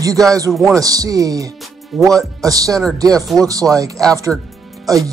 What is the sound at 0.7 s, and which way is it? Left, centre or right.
Speech, right.